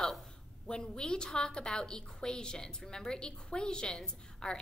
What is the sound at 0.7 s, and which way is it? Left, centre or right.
A woman's voice, centre.